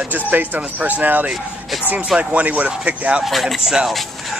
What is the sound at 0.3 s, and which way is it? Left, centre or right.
Speech, right.